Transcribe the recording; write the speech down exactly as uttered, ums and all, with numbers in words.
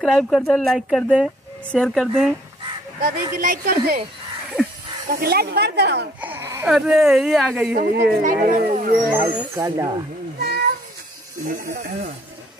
Subscribe कर दे, like कर दे, share कर दे। कह दे कि लाइक कर दे, कह लाइट बार दो। अरे ये आ गई है, ये ये ये लाइक कर दो।